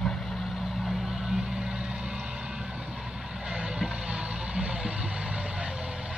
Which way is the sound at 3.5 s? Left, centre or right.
Right.